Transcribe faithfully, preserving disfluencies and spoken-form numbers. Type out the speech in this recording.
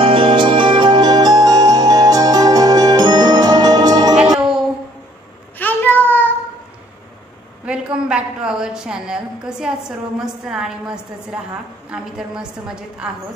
Hello. Hello. Welcome back to our channel. कसे आहात सर्व? मस्त आणि मस्तच राहा. आम्ही तर मस्त मजेत आहोत.